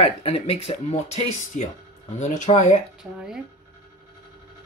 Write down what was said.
And it makes it more tastier. I'm gonna try it. Try it.